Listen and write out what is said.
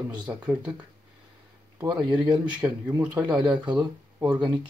Da kırdık. Bu ara yeri gelmişken yumurtayla alakalı organik.